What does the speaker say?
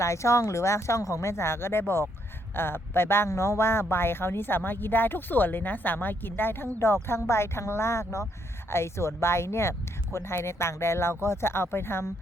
ลายช่องหรือว่าช่องของแม่จ๋าก็ได้บอก ไปบ้างเนาะว่าใบเขานี่สามารถกินได้ทุกส่วนเลยนะ สามารถกินได้ทั้งดอกทั้งใบทั้งรากเนาะไอ้ส่วนใบเนี่ยคนไทยในต่างแดนเราก็จะเอาไปทำ